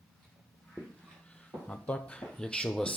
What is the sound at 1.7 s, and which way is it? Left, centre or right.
Speech, centre.